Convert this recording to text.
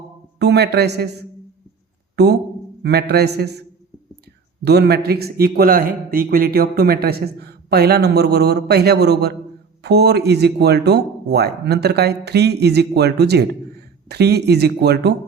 Two matrices, two matrices, दोन matrix equal आहे, तर equality of to matrices. पहिला नंबर बरोबर पहिल्याबरोबर, 4 is equal to Y. नंतर काय? 3 is equal to Z, 3 is equal to.